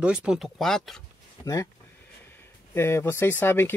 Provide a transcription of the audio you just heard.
2.4, né? Vocês sabem que